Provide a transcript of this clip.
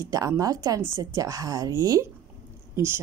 Kita amalkan setiap hari, insya.